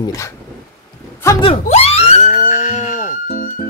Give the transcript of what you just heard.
3등!